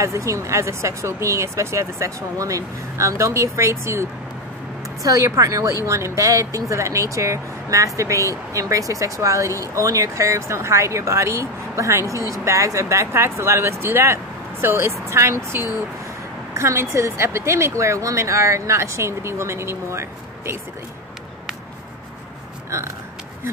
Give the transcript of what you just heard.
As a human, as a sexual being, especially as a sexual woman. Don't be afraid to tell your partner what you want in bed, things of that nature. Masturbate, embrace your sexuality, own your curves, don't hide your body behind huge bags or backpacks. A lot of us do that. So it's time to come into this epidemic where women are not ashamed to be women anymore, basically.